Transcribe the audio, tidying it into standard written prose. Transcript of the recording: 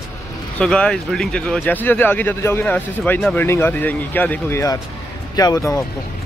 So guys building check करो, जैसे जैसे आगे जाते जाओगे ना ऐसे ऐसे भाई ना बिल्डिंग आती जाएंगी। क्या देखोगे यार, क्या बताऊँ आपको।